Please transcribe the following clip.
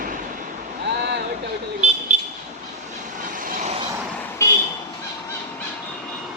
হ্যাঁ, ওইটা লেগে।